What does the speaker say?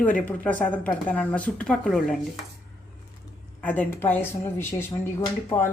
ఎప్పుడు ప్రసాదం పెడతానని మా చుట్టుపక్కల వాళ్ళండి. అదండి పాయసంలో విశేషం అండి. ఇగోండి పాలు.